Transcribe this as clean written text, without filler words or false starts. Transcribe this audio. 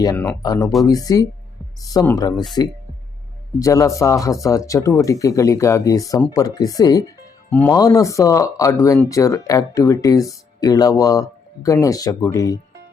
ಯನ್ನು ಅನುಭವಿಸಿ, ಸಂಭ್ರಮಿಸಿ. ಜಲಸಾಹಸ ಚಟುವಟಿಕೆಗಳಿಗಾಗಿ ಸಂಪರ್ಕಿಸಿ ಮಾನಸ ಅಡ್ವೆಂಚರ್ ಆಕ್ಟಿವಿಟೀಸ್, ಇಳವ, ಗಣೇಶಗುಡಿ.